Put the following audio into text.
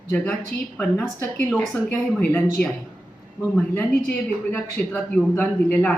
जगाची 50% लोकसंख्या ही महिलांची आहे. मग महिलांनी जे वेगवेगळ्या क्षेत्रात योगदान दिलेलं आहे.